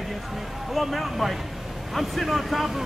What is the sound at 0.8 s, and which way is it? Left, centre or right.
Speech, centre.